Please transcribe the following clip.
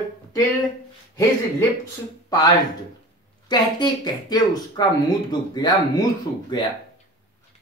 Till his lips parched, कहते कहते उसका मुंह दुख गया, मुंह सूख गया।